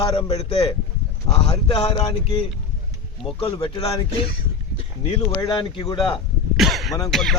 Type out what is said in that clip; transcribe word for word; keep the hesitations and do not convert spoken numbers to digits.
హరితహారం పెడితే ఆ హరితహారానికి మొక్కలు పెట్టడానికి, నీళ్లు వేయడానికి కూడా మనం కొంత.